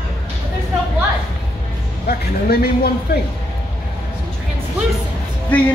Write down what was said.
But there's no blood. That can only mean one thing. It's translucent. The